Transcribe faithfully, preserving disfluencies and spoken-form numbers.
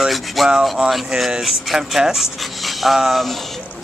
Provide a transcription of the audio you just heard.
Really well on his temp test. Um,